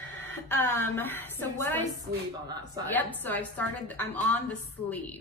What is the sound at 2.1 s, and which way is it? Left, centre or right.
Speech, centre.